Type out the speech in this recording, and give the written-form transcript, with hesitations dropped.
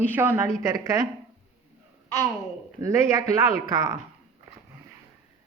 Misio na literkę L. L jak lalka.